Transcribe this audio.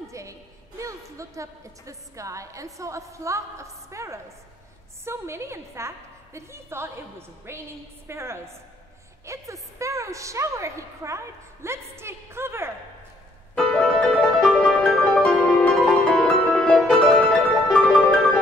Day, Nils looked up into the sky and saw a flock of sparrows. So many, in fact, that he thought it was raining sparrows. "It's a sparrow shower," he cried. "Let's take cover."